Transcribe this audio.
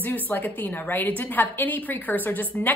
Zeus like Athena, right? It didn't have any precursor, just